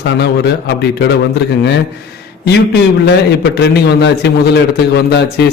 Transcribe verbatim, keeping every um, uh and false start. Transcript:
ஒரு அப்டேட்டோட வந்திருக்குங்க. யூடியூப்ல இப்போ ட்ரெண்டிங் வந்தாச்சு, முதல் இடத்துக்கு வந்தாச்சு.